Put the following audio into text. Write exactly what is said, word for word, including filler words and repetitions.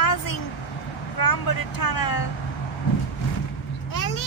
Passing Rambuda Tunnel.